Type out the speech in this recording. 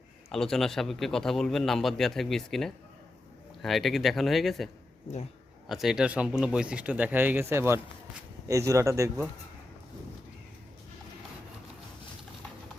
আলোচনার সাপেক্ষে কথা বলবেন, নাম্বার দেওয়া থাকবে স্ক্রিনে। হ্যাঁ, এটা কি দেখানো হয়ে গেছে? জি। আচ্ছা, এটার সম্পূর্ণ বৈশিষ্ট্য দেখা হয়ে গেছে। এবার এই জোড়াটা দেখব।